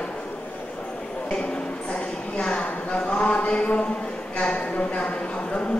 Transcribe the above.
เป็นสักขีพยานแล้วก็ได้ร่วมกันลงนามในความร่วมมือ